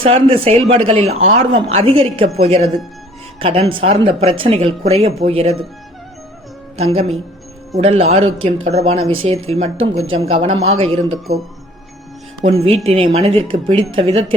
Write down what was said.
சார்ந்த செயல்பாடுகளில் ஆர்வம் அதிகரிக்கப் போகிறது. கடன் சார்ந்த பிரச்சனைகள் குறைய போகிறது. தங்கமே, உடல் ஆரோக்கியம் தொடர்பான விஷயத்தில் மட்டும் கொஞ்சம் கவனமாக இருந்துக்கோ. உன் வீட்டினை மனதிற்கு பிடித்த விதத்தில்.